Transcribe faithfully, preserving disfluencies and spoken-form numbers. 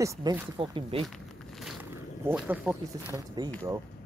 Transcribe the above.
This meant to fucking be? What the fuck is this meant to be, bro?